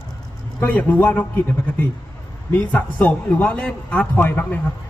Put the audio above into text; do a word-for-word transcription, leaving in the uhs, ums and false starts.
ก็เลยอยากรู้ว่าน้องกิจเนี่ยปกติ มีสะสมหรือว่าเล่น art toy บ้างไหมครับ